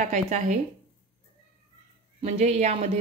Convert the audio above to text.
टाकायचा आहे, म्हणजे यामध्ये.